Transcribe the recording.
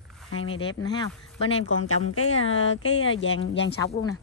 Hàng này đẹp nè thấy không? Bên em còn trồng cái vàng sọc luôn nè.